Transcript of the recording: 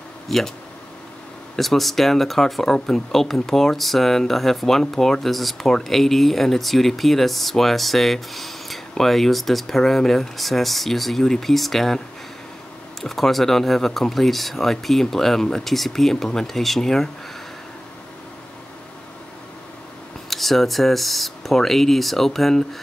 Yeah. This will scan the card for open ports, and I have one port. This is port 80, and it's UDP. That's why I use this parameter. It says use a UDP scan. Of course, I don't have a complete a TCP implementation here. So it says port 80 is open.